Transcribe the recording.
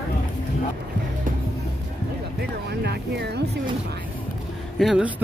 There's a bigger one back here. Let's see what we can find. Yeah, this is